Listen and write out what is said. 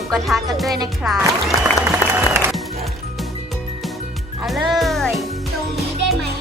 กระทะกันด้วยนะครับ เอาเลย ตรงนี้ได้ไหม